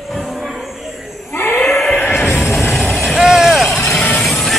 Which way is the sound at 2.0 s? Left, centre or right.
Left.